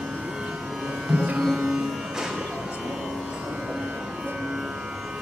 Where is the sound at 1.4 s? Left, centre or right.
Centre.